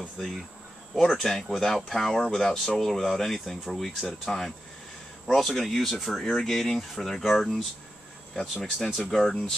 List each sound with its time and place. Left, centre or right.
0.2 s speech: centre
8.4 s speech: centre
8.7 s speech: centre